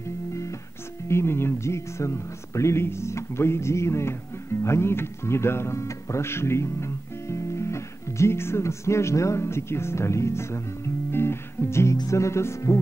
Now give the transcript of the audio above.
С именем Диксон сплелись воединые, они ведь недаром прошли. Диксон — снежной Арктики столица, Диксон — это спутник.